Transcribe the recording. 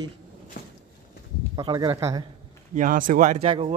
पकड़ के रखा है, यहाँ से वायर जाएगा।